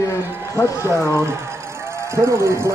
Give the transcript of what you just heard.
Touchdown. Penalty.